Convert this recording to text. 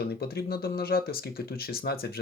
Не потрібно домножати, оскільки тут 16 вже.